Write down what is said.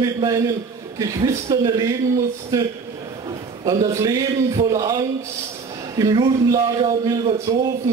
Mit meinen Geschwistern erleben musste, an das Leben voller Angst im Judenlager Milbertshofen.